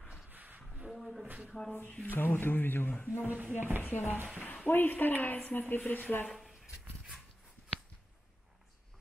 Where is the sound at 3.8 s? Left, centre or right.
Left.